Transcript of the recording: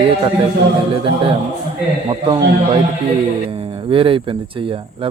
Cut అయిపోయింది, లేదంటే మొత్తం బయటికి వేరైపోయింది చెయ్య.